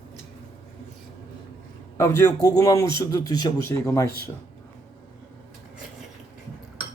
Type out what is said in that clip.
아버지, 고구마 무스도 드셔보세요. 이거 맛있어.